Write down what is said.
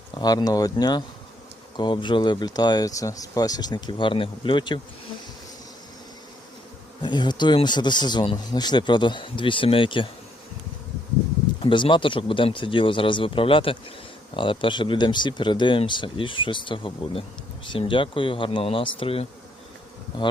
Гарного дня, кого бджоли облітаються, з пасічників гарних обльотів. І готуємося до сезону. Знайшли, правда, дві сімейки без маточок, будемо це діло зараз виправляти. Але перше дійдемо всі, передивимося і щось з того буде. Всім дякую, гарного настрою.